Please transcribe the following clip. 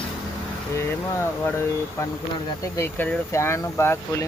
ఏమో వాడు పనుకున్నాడు కాబట్టి ఇక్కడ ఫ్యాన్ బాగా కూలింగ్.